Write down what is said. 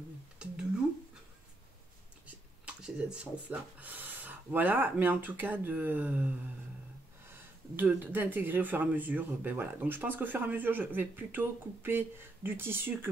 Tête de loup. J'ai cette chance-là. Voilà, mais en tout cas d'intégrer au fur et à mesure. Ben voilà. Donc je pense qu'au fur et à mesure, je vais plutôt couper du tissu que